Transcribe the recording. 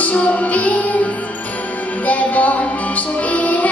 Sok pénz, de van sok.